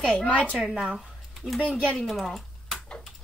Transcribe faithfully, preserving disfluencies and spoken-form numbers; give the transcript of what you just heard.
Okay, my turn now. You've been getting them all.